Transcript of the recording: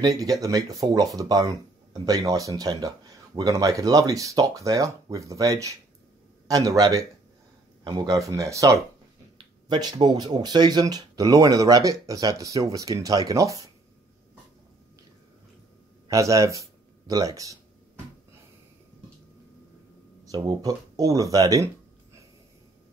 Need to get the meat to fall off of the bone and be nice and tender. We're going to make a lovely stock there with the veg and the rabbit, and we'll go from there. So, vegetables all seasoned. The loin of the rabbit has had the silver skin taken off, as have the legs. So we'll put all of that in.